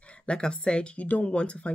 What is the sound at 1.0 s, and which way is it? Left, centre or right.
Speech, left.